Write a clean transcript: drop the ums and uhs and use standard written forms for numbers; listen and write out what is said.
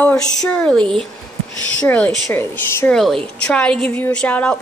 I will surely, surely, surely, surely try to give you a shout out.